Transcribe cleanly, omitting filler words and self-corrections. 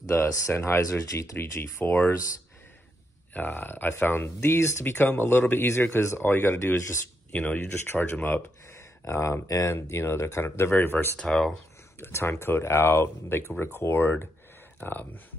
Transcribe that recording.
The Sennheiser G3, G4s. I found these to become a little bit easier because all you got to do is just, you know, you just charge them up. And, you know, they're very versatile. Time code out, they can record.